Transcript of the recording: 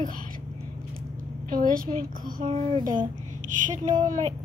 God. Where's my card? Should know where my.